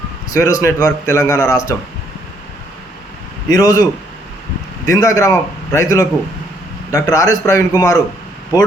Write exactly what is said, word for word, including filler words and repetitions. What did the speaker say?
Swaeroes network, Telangana రాష్ట్రం. ఈరోజు దిందా గ్రామ రైతులకు డాక్టర్ ఆర్ఎస్ ప్రవీణ్ కుమారు పోడు.